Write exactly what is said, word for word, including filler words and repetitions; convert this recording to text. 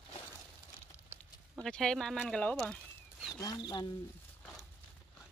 មកកឆេបានបានគីឡូបង បានបាន។